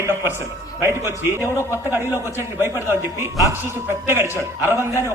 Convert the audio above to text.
Of person బయటకు వచ్చి ఎవడో కొత్తగా అడవిలోకి వచ్చాడు, భయపడదామని చెప్పి రాక్షసుడు పెద్దగా అరిచాడు. అరవంగానే.